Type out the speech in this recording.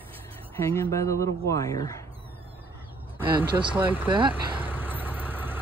Hanging by the little wire. And just like that,